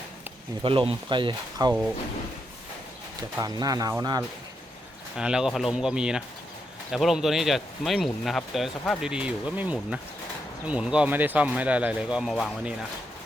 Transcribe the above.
นี่พัดลมใกล้จะเข้า จะผ่านหน้าหนาวหน้า แล้วก็พัดลมก็มีนะ แต่พัดลมตัวนี้จะไม่หมุนนะครับ แต่สภาพดีๆอยู่ก็ไม่หมุนนะ ไม่หมุนก็ไม่ได้ซ่อมไม่ได้อะไรเลยก็เอามาวางไว้นี่นะ